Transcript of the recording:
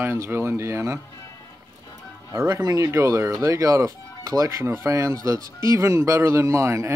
Zionsville, Indiana. I recommend you go there. They got a collection of fans that's even better than mine.